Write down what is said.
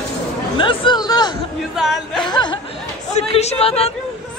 Nasıldı? Güzeldi. Sıkışmadan.